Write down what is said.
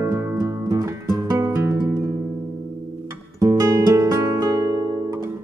(no speech)